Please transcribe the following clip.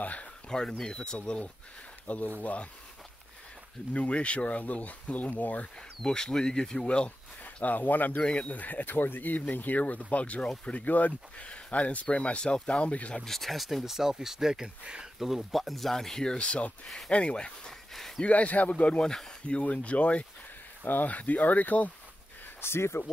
Pardon me if it's a little newish or a little more bush league, if you will. One, I'm doing it toward the evening here where the bugs are all pretty good. I didn't spray myself down because I'm just testing the selfie stick and the little buttons on here. So anyway, you guys have a good one. You enjoy the article. See if it